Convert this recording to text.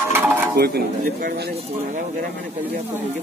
कोई भी नहीं। फ्लिपकार्ट वाले का फोन आ रहा है, वो कह रहा है मैंने कल भी आपको फोन किया।